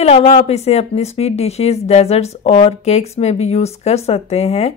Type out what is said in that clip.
अलावा आप इसे अपनी sweet dishes, desserts और केक्स में भी यूज़ कर सकते हैं।